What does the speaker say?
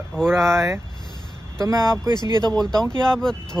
हो रहा है। तो मैं आपको इसलिए तो बोलता हूँ कि आप।